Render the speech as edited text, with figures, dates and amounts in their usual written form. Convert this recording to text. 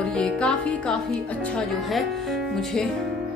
और ये काफ़ी काफ़ी अच्छा जो है मुझे।